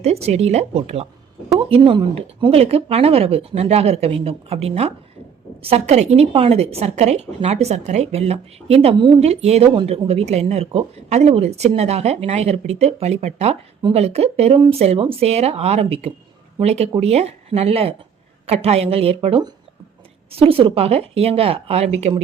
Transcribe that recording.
செடியில் போட்டுடலாம். இன்னொன்று, உங்களுக்கு பணவரவு நன்றாக இருக்க வேண்டும் அப்படின்னா சர்க்கரை, இனிப்பானது சர்க்கரை, நாட்டு சர்க்கரை, வெல்லம், இந்த மூன்றில் ஏதோ ஒன்று உங்கள் வீட்டில் என்ன இருக்கோ அதில் ஒரு சின்னதாக விநாயகர் பிடித்து வழிபட்டால் உங்களுக்கு பெரும் செல்வம் சேர ஆரம்பிக்கும். முளைக்கக்கூடிய நல்ல கட்டாயங்கள் ஏற்படும். சுறுசுறுப்பாக இயங்க ஆரம்பிக்க முடியும்.